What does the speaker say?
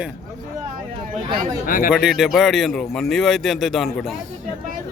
1.70 అడిగినరు. మరి నీవైతే ఎంత ఇద్దాం అనుకుంటాం?